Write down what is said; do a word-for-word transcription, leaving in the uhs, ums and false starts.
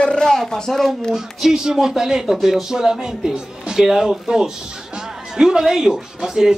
Pasaron muchísimos talentos, pero solamente quedaron dos. Y uno de ellos va a ser el